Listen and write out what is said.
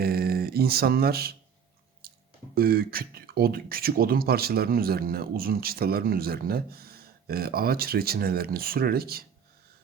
İnsanlar küçük odun parçalarının üzerine, uzun çıtaların üzerine ağaç reçinelerini sürerek.